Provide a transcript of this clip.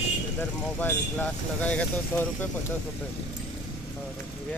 इधर mobile glass लगाएगा तो 100 रुपये, 50 रुपये। और ये।